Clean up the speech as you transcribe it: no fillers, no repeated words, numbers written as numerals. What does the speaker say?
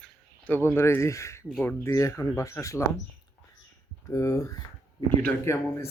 তো বন্ধুরা, এই যে বোর্ড দিয়ে এখন বাসা আসলাম। তো ভিডিওটা কেমন?